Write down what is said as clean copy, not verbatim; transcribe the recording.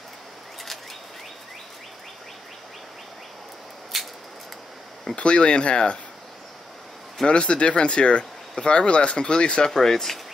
Completely in half. Notice the difference here. The fiberglass completely separates.